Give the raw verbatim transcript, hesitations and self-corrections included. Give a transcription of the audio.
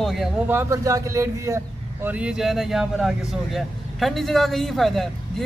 हो गया, वो वहाँ पर जाके लेट गई है और ये जो है ना यहाँ पर आके सो गया। ठंडी जगह का यही फ़ायदा है। ये।